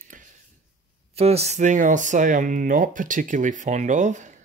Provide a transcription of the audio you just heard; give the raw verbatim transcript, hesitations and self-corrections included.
First thing I'll say I'm not particularly fond of.